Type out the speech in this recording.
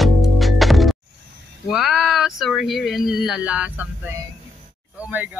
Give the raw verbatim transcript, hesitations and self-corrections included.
Wow! So we're here in Lala something. Oh my God.